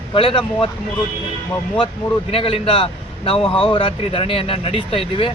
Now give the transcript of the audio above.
ಕಳೆದ 33 ದಿನಗಳಿಂದ ನಾವು ಅಹೋರಾತ್ರಿ ಧರಣಿಯನ್ನು ನಡೆಸ್ತಾ ಇದ್ದೀವಿ.